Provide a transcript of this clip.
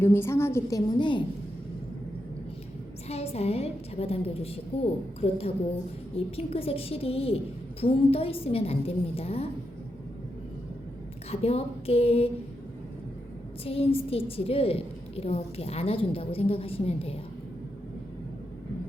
룸이 상하기 때문에 살살 잡아당겨 주시고, 그렇다고 이 핑크색 실이 붕 떠 있으면 안 됩니다. 가볍게 체인 스티치를 이렇게 안아준다고 생각하시면 돼요.